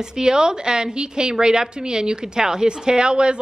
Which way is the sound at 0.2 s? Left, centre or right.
Right.